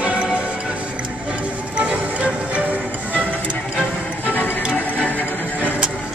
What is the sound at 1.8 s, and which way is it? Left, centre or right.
Music, right.